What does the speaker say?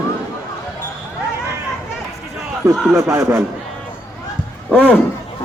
পিস্তুলের পায়ে বল। ও।